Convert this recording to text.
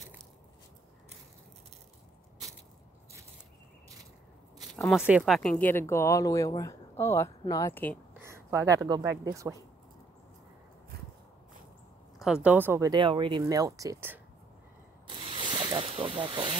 I'm gonna see if I can get it go all the way around. Oh, no, I can't. So I got to go back this way. Because those over there already melted. So I got to go back around.